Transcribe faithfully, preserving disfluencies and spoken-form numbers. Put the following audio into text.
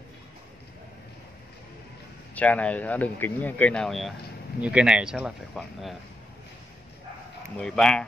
Cha này đã đường kính cây nào nhỉ? Như cây này chắc là phải khoảng mười ba.